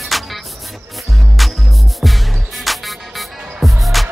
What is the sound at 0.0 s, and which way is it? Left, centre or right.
Music, centre.